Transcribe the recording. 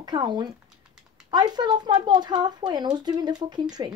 Count. I fell off my board halfway and I was doing the fucking trick.